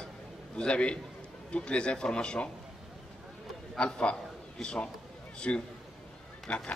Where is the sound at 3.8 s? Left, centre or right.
Left.